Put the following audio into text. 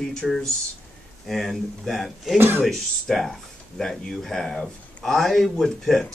Teachers and that English staff that you have, I would pit.